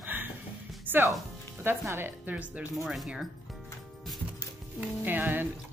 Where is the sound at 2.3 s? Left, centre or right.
Right.